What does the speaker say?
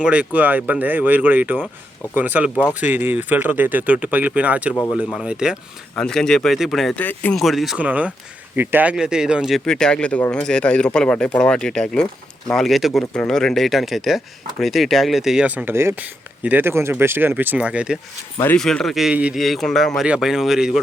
కూడా ఎక్కువ ఇబ్బంది వైర్ కూడా వేయటం. కొన్నిసార్లు బాక్స్ ఇది ఫిల్టర్ అయితే తొట్టి పగిలిపోయినా ఆశ్చర్యపోలేదు మనమైతే. అందుకని చెప్పి అయితే ఇప్పుడు నేనైతే ఇంకోటి తీసుకున్నాను. ఈ ట్యాగ్లు అయితే ఏదో అని చెప్పి ట్యాగ్లు అయితే కొన్నాను. అయితే 5 రూపాయలు పడ్డాయి పొడవాటి ట్యాగ్లు. 4 అయితే కొనుక్కున్నాను, 2 వేయటానికి అయితే. ఇప్పుడైతే ఈ ట్యాగ్లు అయితే వేయాల్సి ఉంటుంది. ఇదైతే కొంచెం బెస్ట్గా అనిపించింది నాకైతే. మరీ ఫిల్టర్కి ఇది వేయకుండా మరీ ఆ పైన ఇది కూడా.